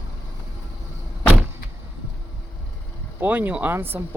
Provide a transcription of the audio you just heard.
По нюансам.